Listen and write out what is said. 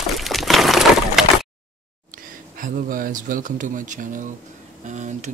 Hello guys, welcome to my channel, and